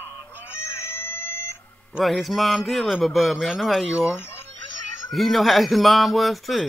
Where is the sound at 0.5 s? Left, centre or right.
Left.